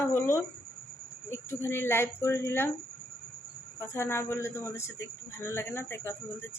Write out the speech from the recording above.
হলো, একটুখানি লাইভ করে নিলাম। কথা না বললে তোমাদের সাথে একটু ভালো লাগে না, তাই কথা বলতে।